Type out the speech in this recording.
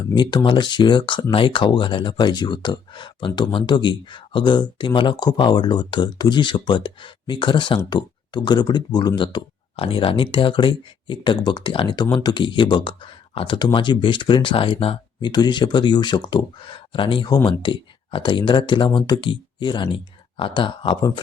मी तुम्हाला शिळं नाही खाऊ घालायला पाहिजे होतं. पण तो म्हणतो की अगं, ते मला खूप आवडलं होतं, तुझी शपथ, मी खरंच सांगतो. तो गडबडीत बोलून जातो आणि राणी त्याकडे एकटक बघते आणि तो म्हणतो की हे बघ, आता तू माझी बेस्ट फ्रेंड्स आहे ना, मी तुझी शपथ घेऊ शकतो. राणी हो म्हणते. आता इंद्रा तिला म्हणतो की ए राणी, आता आपण.